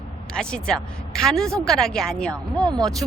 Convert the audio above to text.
아시죠? 가는 손가락이 아니요.